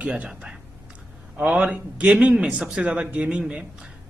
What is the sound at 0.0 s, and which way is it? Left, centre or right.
A man's voice, centre.